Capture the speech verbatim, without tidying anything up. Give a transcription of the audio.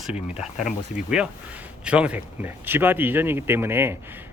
모습입니다. 다른 모습이고요. 주황색, 네, G body 이전이기 때문에.